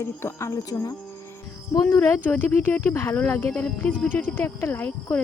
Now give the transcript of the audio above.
আলোচনা। বন্ধুরা, যদি ভিডিওটি ভালো লাগে তাহলে প্লিজ ভিডিওটিতে একটা লাইক করে।